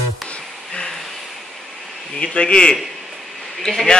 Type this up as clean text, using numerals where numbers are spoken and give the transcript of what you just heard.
Gigit lagi. Ini.